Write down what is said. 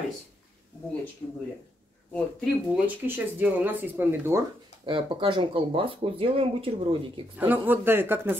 Булочки были. Вот, 3 булочки сейчас сделаем. У нас есть помидор. Покажем колбаску. Сделаем бутербродики. Кстати. Ну вот, да, как называется?